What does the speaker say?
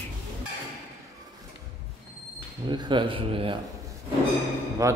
Выхожу я во